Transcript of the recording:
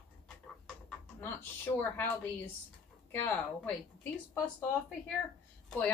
I'm not sure how these go. Wait, did these bust off of here? Boy,